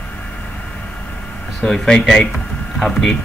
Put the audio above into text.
So if I type update.